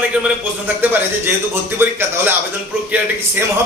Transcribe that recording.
অনেকের মনে প্রশ্ন থাকতে পারে যে যেহেতু ভর্তি পরীক্ষা, তাহলে আবেদন প্রক্রিয়াটা কি সেম হবে?